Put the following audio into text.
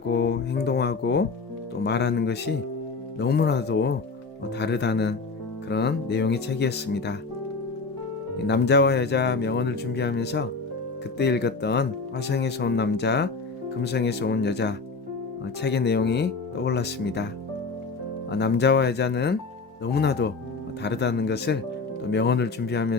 행동하고 또 말하는 것이 너무나도 다르다는 그런 내용의 책이었습니다. 남자와 여자 명언을 준비하면서 그때 읽었던 화성에서 온 남자, 금성에서 온 여자 책의 내용이 떠올랐습니다. 남자와 여자는 너무나도 다르다는 것을 또 명언을 준비하면서